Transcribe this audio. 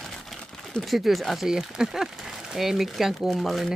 Yksityisasia. Ei mikään kummallinen.